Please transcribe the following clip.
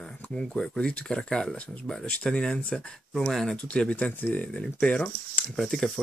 Comunque, quello di Caracalla, se non sbaglio, la cittadinanza romana a tutti gli abitanti dell'impero, in pratica.